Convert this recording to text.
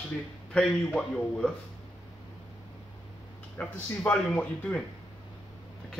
Actually paying you what you're worth. You have to see value in what you're doing. Okay.